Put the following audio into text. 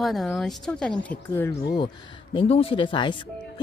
하는 시청자님 댓글로 냉동실에서 아이스.